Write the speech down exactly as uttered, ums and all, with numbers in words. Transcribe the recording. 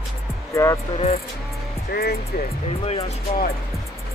Keturi, penki. Einu ieškot.